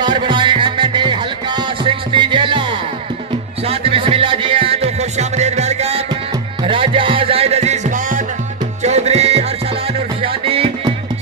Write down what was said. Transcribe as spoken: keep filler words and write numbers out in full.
बनाए M N A हल्का sixty जेला। साथ बिस्मिल्लाह जी है तो खुश आमदीद welcome. राजा जाहिद अजीज खान, चौधरी अरसलान उर्फ शानी।